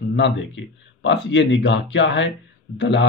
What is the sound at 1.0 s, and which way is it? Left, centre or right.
Speech, left.